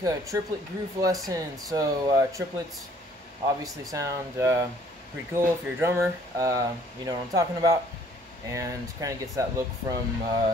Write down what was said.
Triplet groove lesson. So triplets obviously sound pretty cool if you're a drummer. You know what I'm talking about. And kind of gets that look from